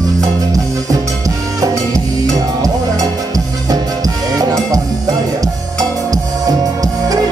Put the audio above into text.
Y ahora, en la pantalla.